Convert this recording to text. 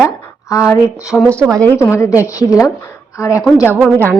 আর সমস্ত বাজারেই তোমাদের দেখিয়ে দিলাম। আর এখন যাব আমি রান্না।